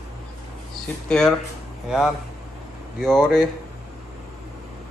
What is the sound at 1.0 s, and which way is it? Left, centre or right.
Speech, centre.